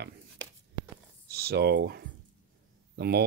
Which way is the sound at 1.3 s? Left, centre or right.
Right.